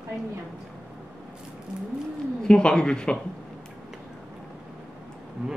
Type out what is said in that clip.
Kaya niya. Mukhang gusto.